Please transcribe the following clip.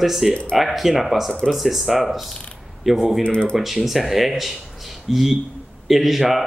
Acontecer? Aqui na pasta processados, eu vou vir no meu Continência Hat e ele já